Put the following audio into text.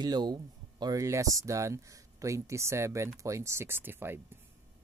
Below or less than 27.65.